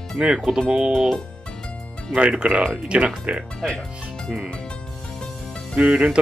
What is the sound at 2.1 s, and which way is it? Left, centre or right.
Speech, centre.